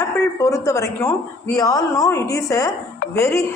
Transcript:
Apple பொறுத்த வரைக்கும் we all know it is a very